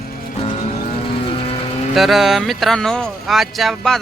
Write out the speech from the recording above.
तर मित्रांनो, आजच्या बाजार.